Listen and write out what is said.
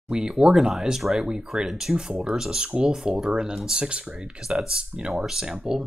We organized, right? We created two folders, a school folder and then sixth grade, because that's, you know, our sample.